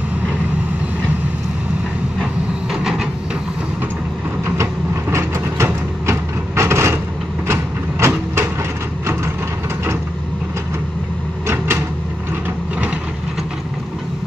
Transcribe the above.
(no speech)